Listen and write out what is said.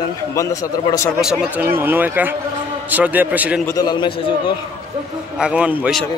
बन्द सत्रबाट सर्वसम्मत हुनुभएका श्रद्धेय प्रेसिडेन्ट बुद्धलाल मेसेज्यूको आगमन भइसकेको।